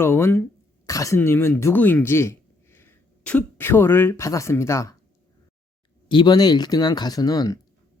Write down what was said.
새로운 가수님은 누구인지 투표를 받았습니다. 이번에 1등한 가수는